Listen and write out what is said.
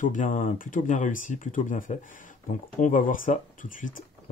Plutôt bien réussi, plutôt bien fait. Donc on va voir ça tout de suite.